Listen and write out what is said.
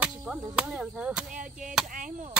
Chỉ có được hướng liền thôi. Eo chê tụi ai mua.